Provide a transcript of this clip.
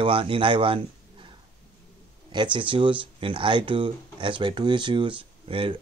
In I1 H is used, in I2 H by 2 is used, where